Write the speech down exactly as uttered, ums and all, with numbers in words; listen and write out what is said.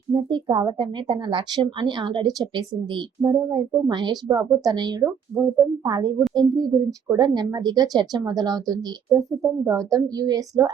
నటి కావటమే తన లక్ష్యం అని ఆల్రెడీ చెప్పేసింది. మరోవైపు మహేష్ బాబు తనయుడు గౌతమ్ టాలీవుడ్ ఎంట్రీ గురించి కూడా నెమ్మదిగా చర్చ మొదలవుతుంది. ప్రస్తుతం గౌతమ్ యూఎస్ లో.